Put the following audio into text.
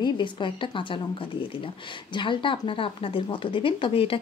বেশ কয়েকটা কাঁচা লঙ্কা দিয়ে দিলাম। ঝালটা আপনারা আপনাদের মতো দেবেন, তবে এটা।